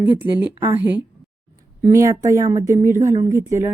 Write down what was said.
घेतलेली आहे. मी आता यामध्ये मीठ घालून घेतलेलं.